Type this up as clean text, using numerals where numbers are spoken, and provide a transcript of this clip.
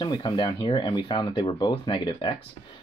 We come down here and we found that they were both negative x.